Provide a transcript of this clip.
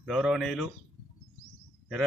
గౌరవనీయులు.